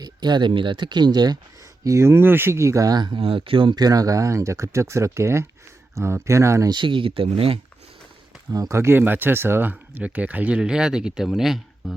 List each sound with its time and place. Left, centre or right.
0.0 s speech: right
1.8 s speech: right
2.9 s speech: right
3.8 s speech: right
6.7 s speech: right
8.5 s speech: right; by 11.9 s centre